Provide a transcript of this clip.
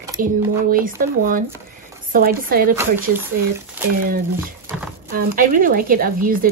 in more ways than one. So I decided to purchase it, and I really like it. I've used it.